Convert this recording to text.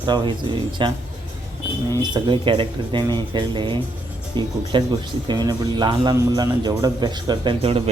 राहावं हीच इच्छा. आणि सगळे कॅरेक्टर त्यांनी हे केलेले आहे की कुठल्याच गोष्टी कमी नाही पडली. लहान लहान मुलांना जेवढं बेस्ट करता येईल तेवढं.